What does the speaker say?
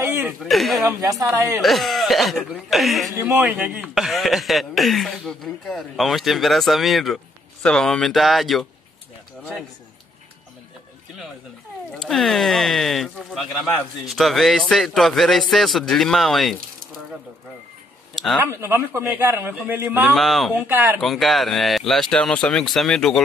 Ir, vamos assar a ele. Os limões aqui. Vamos temperar Samito. Só vamos aumentar alho. É. Estou a ver excesso de limão aí. Não vamos comer carne, vamos comer limão com carne. Com carne, é. Lá está o nosso amigo Samito.